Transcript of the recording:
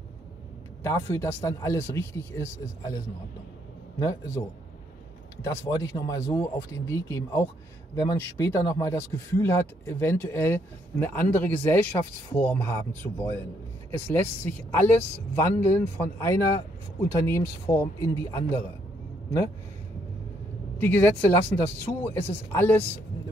Dafür, dass dann alles richtig ist, ist alles in Ordnung. Ne? So. Das wollte ich nochmal so auf den Weg geben. Auch wenn man später nochmal das Gefühl hat, eventuell eine andere Gesellschaftsform haben zu wollen. Es lässt sich alles wandeln von einer Unternehmensform in die andere. Ne? Die Gesetze lassen das zu. Es ist alles,